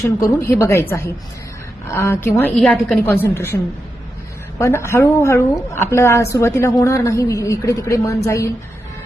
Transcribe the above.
करून हे बघायचं आहे किंवा या ठिकाणी कॉन्सन्ट्रेशन. पण हळूहळू आपलं सुरुवातीला होणार नाही, इकडे तिकडे मन जाईल.